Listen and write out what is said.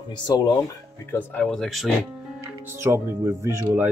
Me so long because I was actually struggling with visualizing.